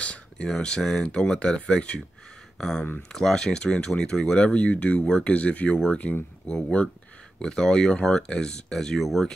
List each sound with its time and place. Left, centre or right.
0.0 s a sound: left
0.5 s speech: centre
8.7 s speech: centre